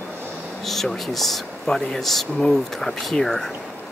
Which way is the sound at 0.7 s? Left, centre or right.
Centre.